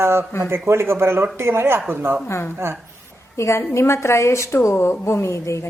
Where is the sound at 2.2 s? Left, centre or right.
Left.